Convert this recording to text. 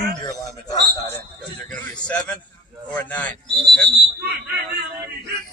Your alignment on the tight end. They're going to be a 7 or a 9. Okay?